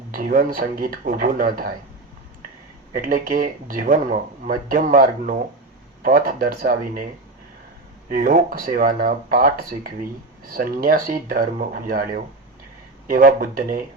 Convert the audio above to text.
જીવન સંગીત ઊભું ન થાય. એટલે કે જીવનમાં મધ્યમ માર્ગનો પથ દર્શાવીને લોકસેવાના પાઠ શીખવી સંન્યાસી ધર્મ ઉજાળ્યો એવા બુદ્ધને.